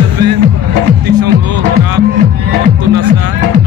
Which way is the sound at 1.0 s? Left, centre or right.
Right.